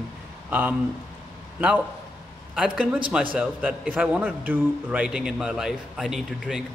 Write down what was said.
Now, I've convinced myself that if I want to do writing in my life, I need to drink.